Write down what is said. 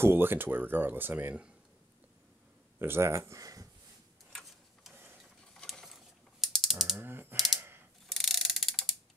Cool looking toy regardless. I mean, there's that. Alright.